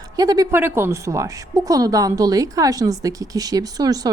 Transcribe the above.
Ya da bir para konusu var. Bu konudan dolayı karşınızdaki kişiye bir soru.